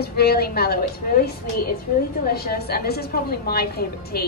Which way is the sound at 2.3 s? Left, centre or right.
Left.